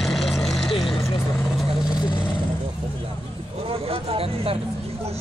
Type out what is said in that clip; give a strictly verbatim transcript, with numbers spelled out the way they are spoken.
Είναι μεσοάστρο.